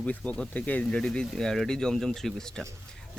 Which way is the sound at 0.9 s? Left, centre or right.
Centre.